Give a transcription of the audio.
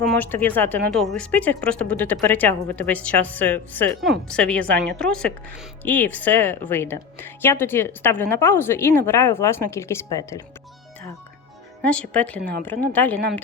Ви можете в'язати на довгих спицях, просто будете перетягувати весь час все в'язання тросик, і все вийде. Я тоді ставлю на паузу і набираю власну кількість петель. Так, наші петлі набрано. Далі нам